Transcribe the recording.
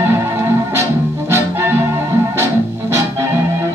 (no speech)